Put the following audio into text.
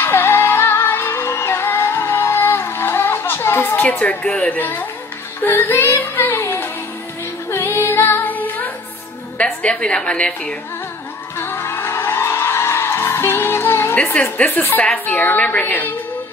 These kids are good. That's definitely not my nephew. This is Sassy. I remember him.